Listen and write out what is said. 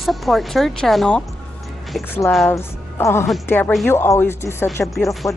Support to her channel. Six loves. Oh, Deborah, you always do such a beautiful